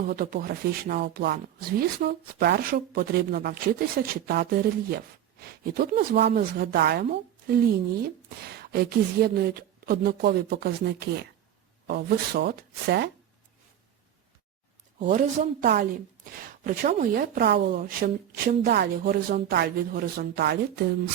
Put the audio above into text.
Топографічного плану. Звісно, спершу потрібно навчитися читати рельєф. І тут ми з вами згадаємо лінії, які з'єднують однакові показники висот, це горизонталі. Причому є правило, що чим далі горизонталь від горизонталі, тим